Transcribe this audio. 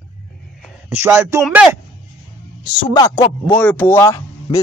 Misye al tonbe sou bakòp Bon Repo a.